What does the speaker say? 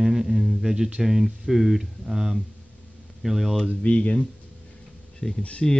And vegetarian food. Nearly all is vegan. So you can see.